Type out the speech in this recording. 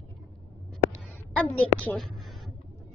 अब देखिए।